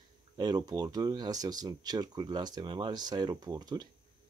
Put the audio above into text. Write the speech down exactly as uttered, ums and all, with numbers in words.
Aeroporturi, astea sunt cercurile astea mai mari, sunt aeroporturi.